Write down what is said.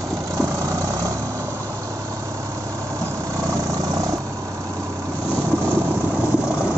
(no speech)